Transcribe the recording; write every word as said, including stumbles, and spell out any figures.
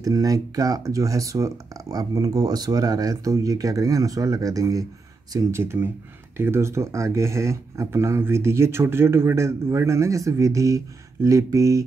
न का जो है स्वर अपन को स्वर आ रहा है तो ये क्या करेंगे, अनुस्वार लगा देंगे सिंचित में। ठीक है दोस्तों, आगे है अपना विधि। ये छोटे छोटे वर्ड वर्ड है ना, जैसे विधि, लिपि।